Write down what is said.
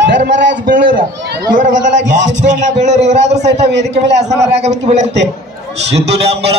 ಧರ್ಮರಾಜ್ ಬೀಳೂರು ಇವರ ಬದಲಾಗಿ ಸಿದ್ದಣ್ಣ ಬೀಳೂರು ಇವರಾದ್ರೂ ಸಹಿತ ವೇದಿಕೆ ಮೇಲೆ ಆಸನರಾಗಬೇಕು ವಿನಂತಿ. ಸಿದ್ದು ನ್ಯಾಮಗೌಡ.